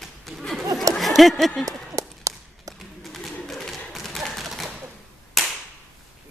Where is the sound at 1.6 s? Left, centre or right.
Right.